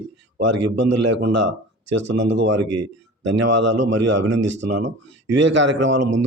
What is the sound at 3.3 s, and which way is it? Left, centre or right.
Speech, right.